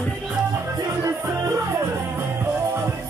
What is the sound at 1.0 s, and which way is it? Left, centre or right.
Music, right.